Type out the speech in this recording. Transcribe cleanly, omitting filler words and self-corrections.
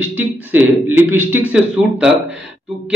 Lipstick से suit तक तू।